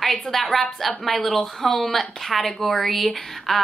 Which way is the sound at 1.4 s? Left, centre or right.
Left.